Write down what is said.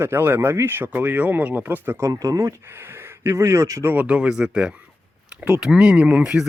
Але навіщо, коли його можна просто контонуть і ви його чудово довезете? Тут мінімум фізичного.